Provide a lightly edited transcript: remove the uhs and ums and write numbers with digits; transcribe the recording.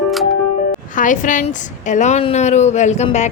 Hi friends, ఎలా ఉన్నారు? Welcome back.